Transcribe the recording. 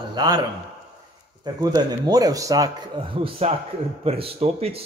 Alarm. Tako da ne more vsak prestopiti.